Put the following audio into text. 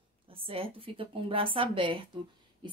Tá certo? Fica com o braço aberto.